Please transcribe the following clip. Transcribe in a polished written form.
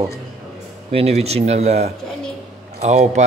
Vieni vicino a Opa.